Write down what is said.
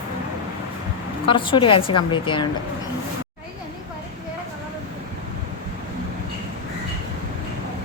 കുറച്ചുകൂടി വരച്ച് കംപ്ലീറ്റ് ചെയ്യാനുണ്ട്.